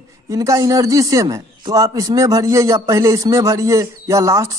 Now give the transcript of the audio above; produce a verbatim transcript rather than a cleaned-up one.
इनका energy same है। तो आप इसमें भरिए या पहले इसमें भरिए या लास्ट।